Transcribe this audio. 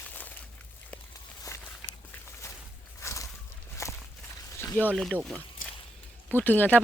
สุดยอดเลยดกอ่ะ พูดถึงอะถ้า